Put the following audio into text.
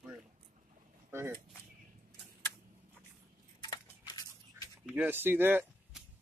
Where am I? Right here. You guys see that?